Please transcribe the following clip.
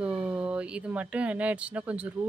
So இது மட்டும் என்ன ஆயிடுச்சுன்னா கொஞ்சம் ரூட்.